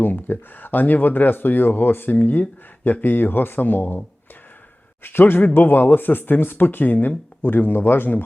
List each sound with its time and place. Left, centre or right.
0.0 s speech: left
5.0 s speech: left